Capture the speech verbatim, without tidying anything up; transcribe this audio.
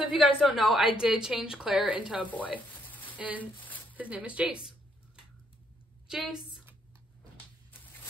If you guys don't know, I did change Claire into a boy, and his name is Jace. Jace.